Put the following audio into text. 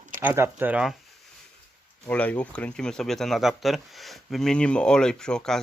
adaptera oleju. Wkręcimy sobie ten adapter, wymienimy olej przy okazji.